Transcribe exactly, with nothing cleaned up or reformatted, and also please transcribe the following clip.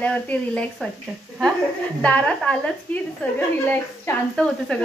आल्यावरती रिलॅक्स वाटतं. हा? दारात आलंच की सगळं रिलॅक्स, शांत होतं सगळं.